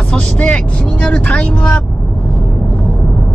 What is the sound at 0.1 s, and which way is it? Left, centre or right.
Speech, left.